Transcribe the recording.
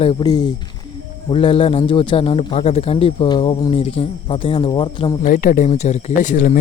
எப்படி உள்ள எல்லாம் நஞ்சு வச்சா என்னன்னு பார்க்கறதுக்காண்டி இப்போ ஓப்பன் பண்ணியிருக்கேன். பார்த்தீங்கன்னா அந்த ஓரத்தில் மட்டும் லைட்டாக டேமேஜாக இருக்குது. இதில்.